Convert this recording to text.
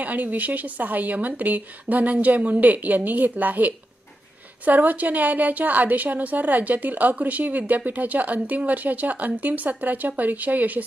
आणि विशेष सहाय्य मंत्री धनंजय मुंडे यांनी घेतला आहे. सर्वोच्च न्यायालयाच्या आदेशानुसार राज्यातील अकृषी विद्यापीठाच्या अंतिम वर्षाच्या अंतिम सत्राच्या परीक्षा यशस्वी.